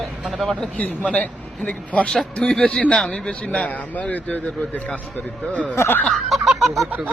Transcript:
মানে ব্যাপারটা কি, মানে এটা কি ফর্সা তুই বেশি না আমি বেশি না? আমার ওই যে রোদে কাজ করি তো। পুকুর।